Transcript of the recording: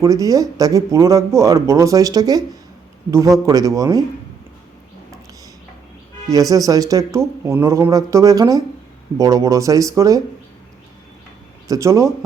করে দিয়ে তাকে পুরো রাখবো আর বড় সাইজটাকে দুভাগ করে দেবো আমি। পেঁয়াজের সাইজটা একটু অন্যরকম রাখতে হবে এখানে, বড় বড় সাইজ করে। তো চলো।